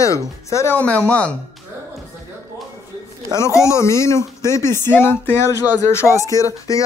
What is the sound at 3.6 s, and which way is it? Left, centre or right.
Speech, left.